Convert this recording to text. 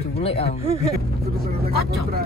Culik aku. Kocok.